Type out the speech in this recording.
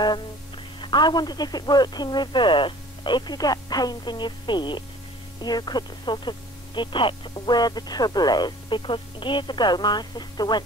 I wondered if it worked in reverse. If you get pains in your feet, you could sort of detect where the trouble is, because years ago my sister went